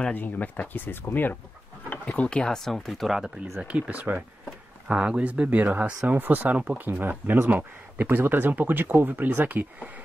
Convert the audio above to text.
Olhadinha como é que tá aqui, se eles comeram. Eu coloquei a ração triturada pra eles aqui, pessoal. A água eles beberam, a ração fuçaram um pouquinho, né? Menos mal. Depois eu vou trazer um pouco de couve pra eles aqui.